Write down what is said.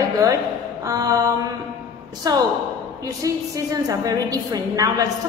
Good. So, you see, seasons are very different. Now let's talk.